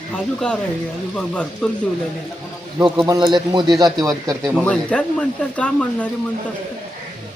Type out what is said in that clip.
अजून काय राहिले? अजून भरपूर देऊ लागले. लोक म्हणलेत मोदी जातीवाद करते म्हणले. म्हणतात, म्हणतात, का म्हणणारे म्हणतात.